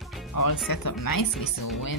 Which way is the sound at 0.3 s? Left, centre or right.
Left.